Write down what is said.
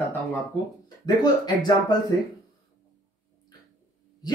बताता हूं आपको। देखो एग्जाम्पल से। ये।